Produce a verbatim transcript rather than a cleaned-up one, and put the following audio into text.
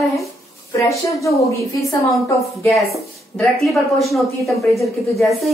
है। प्रेशर जो होगी fix amount of gas directly proportion होती है टेम्परेचर की, तो जैसे।